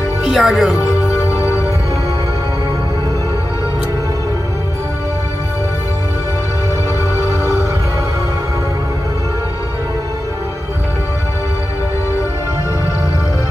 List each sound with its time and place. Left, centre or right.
0.3 s speech: centre
1.2 s music: left